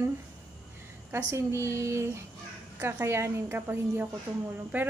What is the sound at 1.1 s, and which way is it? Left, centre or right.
A woman's voice, right.